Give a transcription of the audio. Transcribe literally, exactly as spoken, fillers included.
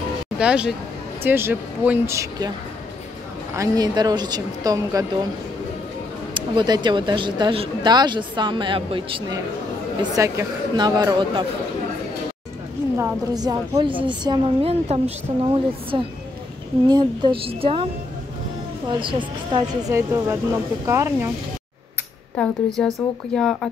Даже те же пончики, они дороже, чем в том году. Вот эти вот даже, даже, даже самые обычные, без всяких наворотов. Да, друзья, пользуюсь я моментом, что на улице нет дождя. Вот сейчас, кстати, зайду в одну пекарню. Так, друзья, звук я